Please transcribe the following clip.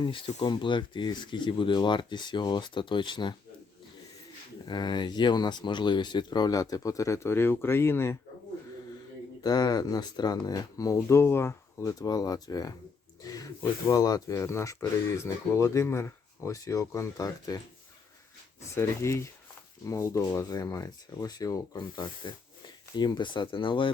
Повністю комплект і скільки буде вартість його остаточна. Є у нас можливість відправляти по території України та на страни Молдова, Литва, Латвія. Литва, Латвія, наш перевізник Володимир, ось його контакти. Сергій, Молдова займається, ось його контакти. Їм писати на Viber.